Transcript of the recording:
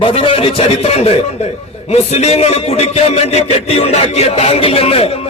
അതിനൊരു ചരിത്രമുണ്ട്. മുസ്ലിങ്ങൾ കുടിക്കാൻ വേണ്ടി കെട്ടിയുണ്ടാക്കിയ ടാങ്കിൽ നിന്ന്